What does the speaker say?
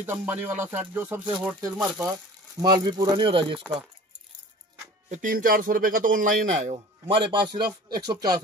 अंबानी वाला सेट जो सबसे हॉट सेल हमारे पास, माल भी पूरा नहीं हो रहा जी इसका। ये 300-400 रुपए का तो ऑनलाइन आया हो, हमारे पास सिर्फ 150।